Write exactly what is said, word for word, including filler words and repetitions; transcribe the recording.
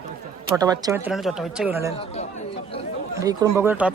छोटा बच्चा मित्रांनो, छोटा बच्चा घेऊन आले. आणि इकडून बघूया टॉप.